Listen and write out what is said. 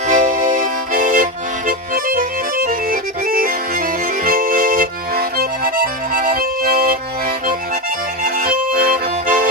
(no speech)